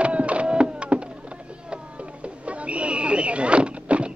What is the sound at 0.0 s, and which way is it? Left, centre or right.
Printer, right.